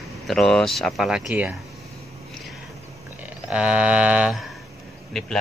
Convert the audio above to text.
Terus apalagi ya, di